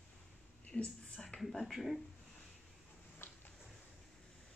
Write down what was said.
Here's the second bedroom.